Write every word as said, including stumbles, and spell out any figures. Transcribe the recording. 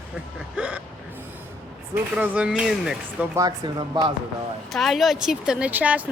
Цукрозамінник, сто баксів на базу, давай. Та альо, тіп, та нечесно.